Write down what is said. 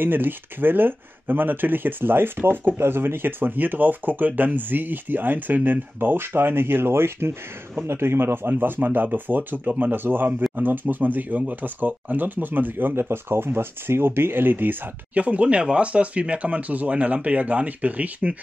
Eine Lichtquelle. Wenn man natürlich jetzt live drauf guckt, also wenn ich jetzt von hier drauf gucke, dann sehe ich die einzelnen Bausteine hier leuchten. Kommt natürlich immer darauf an, was man da bevorzugt, ob man das so haben will. Ansonsten muss man sich irgendetwas kaufen, was COB-LEDs hat. Ja, vom Grunde her war es das. Viel mehr kann man zu so einer Lampe ja gar nicht berichten.